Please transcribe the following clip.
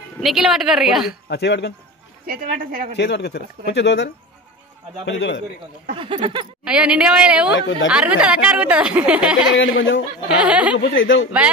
నిఖిల్ పట్టుకోర్రు ఇక. చేయి పట్టుకోండి, చేతి పట్టుకోవచ్చు. కొంచెం దూరం, కొంచెం దూరం. అయ్యో నిండుగా పోయలేవు, అరుగుతుంది అక్క, అరుగుతుంది. కొంచెం.